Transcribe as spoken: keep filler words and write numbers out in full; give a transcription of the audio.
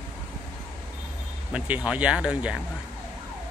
Mình chỉ hỏi giá đơn giản thôi.